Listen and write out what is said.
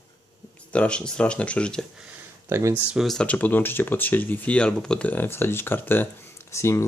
Straszne, straszne przeżycie. Tak więc wystarczy podłączyć je pod sieć Wi-Fi albo wsadzić kartę SIM.